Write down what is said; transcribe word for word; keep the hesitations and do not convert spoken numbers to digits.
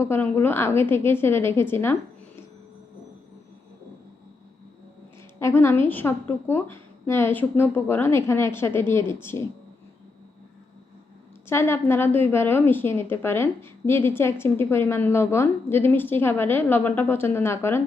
উপকরণগুলো আগে থেকে ছেড়ে রেখেছিলাম। এখন আমি সবটুকু শুকনো উপকরণ এখানে একসাথে দিয়ে দিচ্ছি। চাইলে আপনারা দুইবারেও মিশিয়ে নিতে পারেন। দিয়ে দিচ্ছি এক চিমটি পরিমাণ লবণ। যদি মিষ্টি খাবারে লবণটা পছন্দ না করেন।